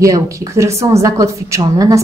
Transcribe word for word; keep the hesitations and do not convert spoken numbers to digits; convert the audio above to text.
Igiełki, które są zakotwiczone na.